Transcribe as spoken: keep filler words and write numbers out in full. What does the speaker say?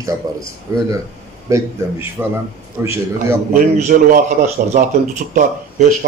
Yaparız. Öyle beklemiş falan o şeyleri yapmadım. En güzeli o arkadaşlar. Zaten tutup da beş.